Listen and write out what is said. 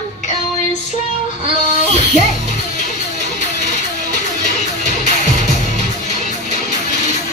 Going slow. Yeah.